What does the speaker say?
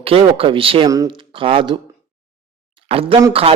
ఒకే ఒక విషయం కాదు. అర్థం.